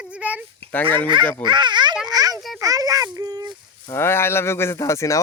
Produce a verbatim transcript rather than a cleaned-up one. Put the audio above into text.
Tangail Mirzapur. I love you. হ্যাঁ, I love you কইছে তাও না।